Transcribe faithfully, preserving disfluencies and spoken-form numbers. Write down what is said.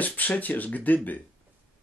Przecież gdyby.